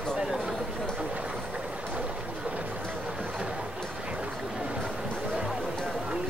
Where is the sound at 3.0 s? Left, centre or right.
Centre.